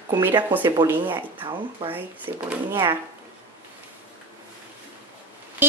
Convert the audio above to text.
Comida com cebolinha, então vai cebolinha.